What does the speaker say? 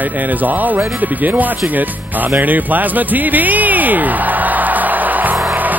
And is all ready to begin watching it on their new plasma TV.